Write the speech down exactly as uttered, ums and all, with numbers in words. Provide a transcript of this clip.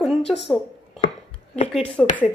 கொஞ்சம் soap, liquid soap சேர்த்து.